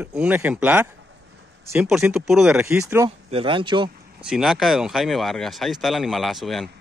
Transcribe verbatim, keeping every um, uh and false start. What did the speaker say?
Un ejemplar cien por ciento puro de registro del rancho Tsinaka de don Jaime Vargas. Ahí está el animalazo, vean.